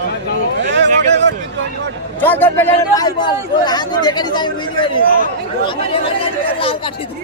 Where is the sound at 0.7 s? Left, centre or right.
Right.